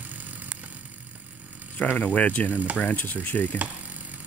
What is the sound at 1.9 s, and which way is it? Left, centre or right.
Speech, left.